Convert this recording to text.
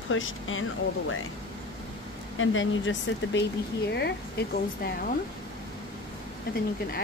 Pushed in all the way. And then you just sit the baby here. It goes down. And then you can